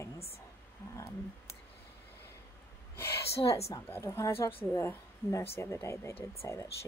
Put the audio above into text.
So that's not good. When I talked to the nurse the other day, they did say that she